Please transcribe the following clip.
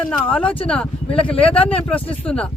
అన్న ఆలోచన వీళ్ళకి లేదని నేను ప్రశ్నిస్తున్నా.